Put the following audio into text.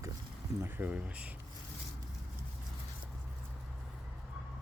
Нахилилась.